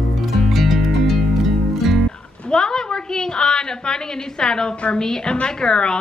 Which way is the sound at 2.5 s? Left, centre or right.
Centre.